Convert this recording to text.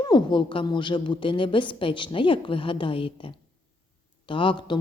Чому голка може бути небезпечна, як ви гадаєте? Так, тому